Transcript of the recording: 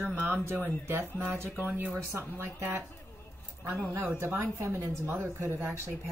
Your mom doing death magic on you or something like that? I don't know. Divine Feminine's mother could have actually